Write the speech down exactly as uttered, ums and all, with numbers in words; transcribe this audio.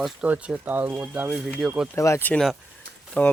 কষ্ট হচ্ছে, তার মধ্যে আমি ভিডিও করতে পারছি না। তো।